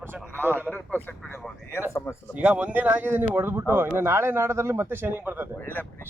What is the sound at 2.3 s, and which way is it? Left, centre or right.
Speech, centre.